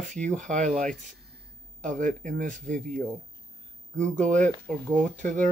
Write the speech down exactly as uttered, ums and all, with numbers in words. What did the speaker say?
A few highlights of it in this video. Google it or go to their